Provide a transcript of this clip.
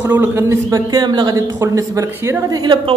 يدخلوا لك النسبة كاملة، غادي تدخل النسبة الكثيرة، غادي الا بقاو.